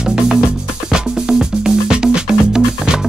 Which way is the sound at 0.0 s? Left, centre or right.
Centre.